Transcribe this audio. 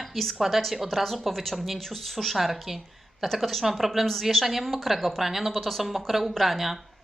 i składać je od razu po wyciągnięciu z suszarki. Dlatego też mam problem z wieszaniem mokrego prania, no bo to są mokre ubrania.